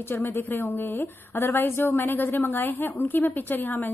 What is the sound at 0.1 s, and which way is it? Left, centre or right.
A woman's voice, left.